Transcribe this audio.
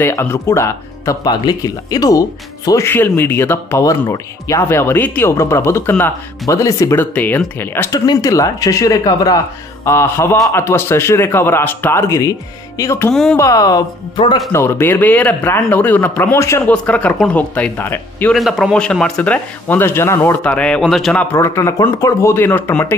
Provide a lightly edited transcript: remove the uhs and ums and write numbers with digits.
ಅಂದ್ರೂ ಕೂಡ ತಪ್ಪಾಗ್ಲಿಕ್ಕಿಲ್ಲ. ಇದು ಸೋಷಿಯಲ್ ಮೀಡಿಯಾದ ಪವರ್ ನೋಡಿ, ಯಾವ್ಯಾವ ರೀತಿ ಒಬ್ಬರೊಬ್ಬರ ಬದುಕನ್ನ ಬದಲಿಸಿ ಬಿಡುತ್ತೆ ಅಂತ ಹೇಳಿ. ಅಷ್ಟಕ್ಕೆ ನಿಂತಿಲ್ಲ ಶಶಿರೇಖಾ ಅವರ ಹವಾ ಅಥವಾ ಶಶಿರೇಖಾ ಅವರ ಆ ಸ್ಟಾರ್ಗಿರಿ. ಈಗ ತುಂಬ ಪ್ರಾಡಕ್ಟ್ನವರು, ಬೇರೆ ಬೇರೆ ಬ್ರ್ಯಾಂಡ್ನವರು ಇವ್ರನ್ನ ಪ್ರಮೋಷನ್ಗೋಸ್ಕರ ಕರ್ಕೊಂಡು ಹೋಗ್ತಾ ಇದ್ದಾರೆ. ಇವರಿಂದ ಪ್ರಮೋಷನ್ ಮಾಡಿಸಿದ್ರೆ ಒಂದಷ್ಟು ಜನ ನೋಡ್ತಾರೆ, ಒಂದಷ್ಟು ಜನ ಪ್ರಾಡಕ್ಟನ್ನು ಕೊಂಡ್ಕೊಳ್ಬಹುದು ಅನ್ನೋಷ್ಟರ ಮಟ್ಟಿಗೆ.